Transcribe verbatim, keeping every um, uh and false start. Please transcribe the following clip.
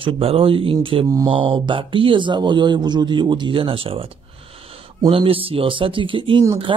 شد برای اینکه ما بقی زوایای وجودی او دیده نشود. اونم یه سیاستی که اینقدر.